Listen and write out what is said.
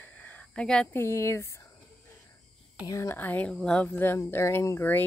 I got these and I love them. They're in gray.